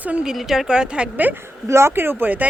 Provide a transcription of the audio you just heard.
Glitter করা থাকবে ব্লকের উপরে, তাই।